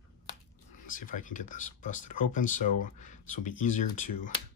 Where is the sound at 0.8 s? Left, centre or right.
Centre.